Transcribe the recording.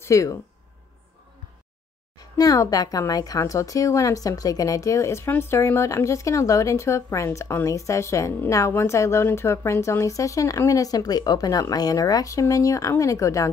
2. Now, back on my console 2, what I'm simply going to do is from story mode, I'm just going to load into a friends only session. Now, once I load into a friends only session, I'm going to simply open up my interaction menu. I'm going to go down